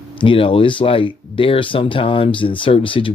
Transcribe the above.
You know, it's like there sometimes in certain situations.